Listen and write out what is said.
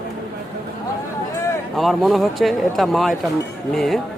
আমার মনে হচ্ছে এটা মা, এটা মেয়ে।